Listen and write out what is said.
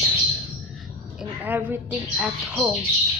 In everything at home.